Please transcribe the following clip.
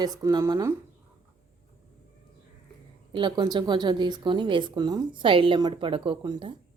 వేసుకుందాం మనం. ఇలా కొంచెం కొంచెం తీసుకొని వేసుకుందాం, సైడ్లు ఎమ్మటి పడుకోకుండా.